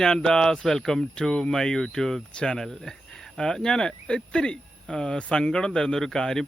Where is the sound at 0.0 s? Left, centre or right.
Left.